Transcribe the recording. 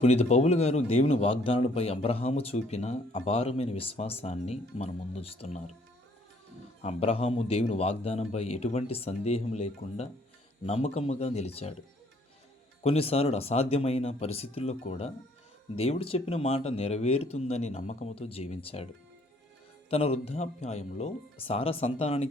పునీత పౌలు గారు దేవుని వాగ్దానాలపై అబ్రహాము చూపిన అపారమైన విశ్వాసాన్ని మన ముందుంచుతున్నారు. అబ్రహాము దేవుని వాగ్దానంపై ఎటువంటి సందేహం లేకుండా నమ్మకముగా నిలిచాడు. కొన్నిసార్లు అసాధ్యమైన పరిస్థితుల్లో కూడా దేవుడు చెప్పిన మాట నెరవేరుతుందని నమ్మకంతో జీవించాడు. తన వృద్ధాప్యాయంలో సారా సంతానానికి.